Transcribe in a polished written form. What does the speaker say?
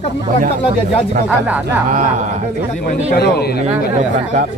Banyak lah dia jadi. Perangkap. Ini ada perangkap.